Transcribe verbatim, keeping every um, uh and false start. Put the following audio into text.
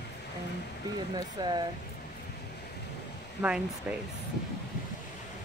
and be in this uh, mind space.